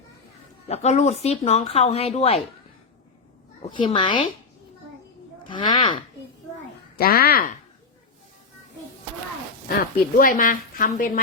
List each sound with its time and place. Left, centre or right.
0.7 s speech: left
3.7 s speech: centre
5.4 s speech: centre
6.9 s a woman's voice: left
10.2 s a woman's voice: left